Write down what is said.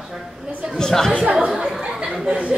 Nasa.